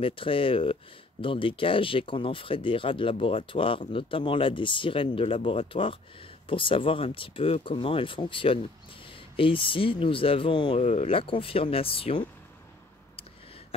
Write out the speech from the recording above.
Mettrait dans des cages et qu'on en ferait des rats de laboratoire, notamment là des sirènes de laboratoire, pour savoir un petit peu comment elles fonctionnent. Et ici, nous avons la confirmation.